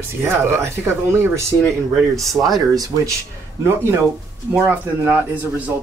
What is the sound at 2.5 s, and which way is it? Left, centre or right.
Speech, right.